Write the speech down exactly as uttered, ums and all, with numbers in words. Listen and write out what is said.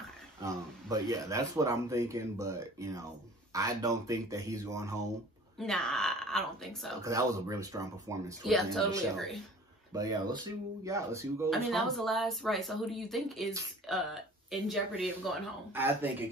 Um, but yeah, that's what I'm thinking. But, you know, I don't think that he's going home. Nah, I don't think so. Because that was a really strong performance. Yeah, totally agree. But yeah, let's see what we got. Let's see who goes home. I mean, that was the last, right? So who do you think is uh, in jeopardy of going home? I think it